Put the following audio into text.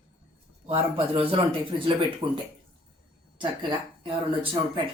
వారం 10 రోజులు ఉంటాయి ఫ్రిడ్జ్లో పెట్టుకుంటే. చక్కగా ఎవరైనా వచ్చినప్పుడు.